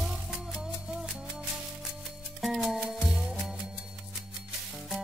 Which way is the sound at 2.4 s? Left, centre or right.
Centre.